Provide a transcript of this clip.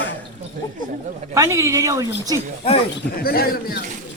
பண்ணிக்கிட்டு ரெடியா ஒழிச்சு.